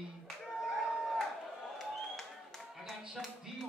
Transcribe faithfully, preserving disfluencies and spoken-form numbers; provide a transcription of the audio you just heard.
I got Chuck D.